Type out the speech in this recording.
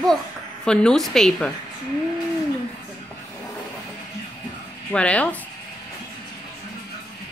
Book. For newspaper. What else?